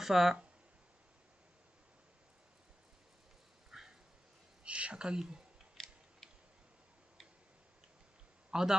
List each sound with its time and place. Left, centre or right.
0.0 s speech: centre
3.7 s dog: centre
4.6 s speech: right
5.7 s scissors: centre
8.4 s a man's voice: centre